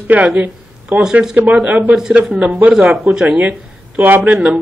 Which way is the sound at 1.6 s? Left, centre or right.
Right.